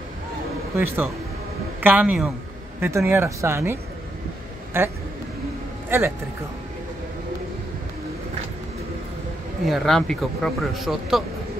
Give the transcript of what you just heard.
Questo camion betoniera Sany è elettrico. Mi arrampico proprio sotto.